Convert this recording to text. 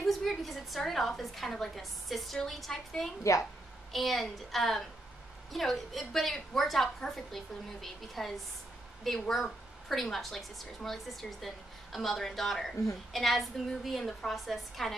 It was weird because it started off as kind of like a sisterly type thing. Yeah. And, you know, but it worked out perfectly for the movie because they were pretty much like sisters, more like sisters than a mother and daughter. Mm-hmm. And as the movie and the process kind of